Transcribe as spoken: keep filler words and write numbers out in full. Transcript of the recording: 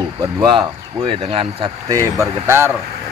Berdua, woi, dengan sate bergetar.